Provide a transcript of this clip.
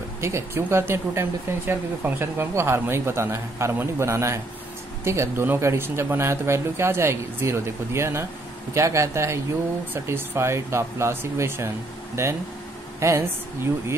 ठीक है, क्यों करते हैं to time differential? क्योंकि फंक्शन को हमको हार्मोनिक बताना है, हार्मोनिक बनाना है। ठीक है, दोनों का एडिशन जब बनाया तो वैल्यू क्या आ जाएगी? जीरो। देखो दिया है ना, तो क्या कहता है, u satisfied Laplace equation, then hence u।